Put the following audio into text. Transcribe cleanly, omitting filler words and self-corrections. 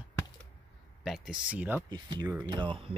Back the seat up if you're, you know,